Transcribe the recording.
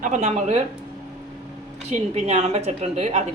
അപ്പം നമ്മൾ പിഞ്ഞാണം വെച്ചിട്ടുണ്ട്. അതിൽ.